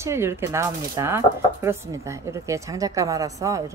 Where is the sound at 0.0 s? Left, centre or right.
Centre.